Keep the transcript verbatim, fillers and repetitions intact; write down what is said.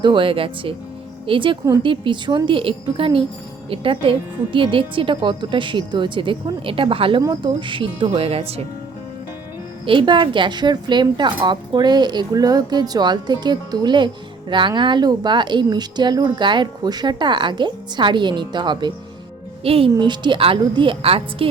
হয়ে গেছে। এই যে খুন্তির পিছন দিয়ে একটুখানি এটাতে ফুটিয়ে দেখছি এটা কতটা সিদ্ধ হয়েছে। দেখুন, এটা ভালো মতো সিদ্ধ হয়ে গেছে। এইবার গ্যাসের ফ্লেমটা অফ করে এগুলোকে জল থেকে তুলে রাঙা আলু বা এই মিষ্টি আলুর গায়ের খোসাটা আগে ছাড়িয়ে নিতে হবে। এই মিষ্টি আলু দিয়ে আজকে।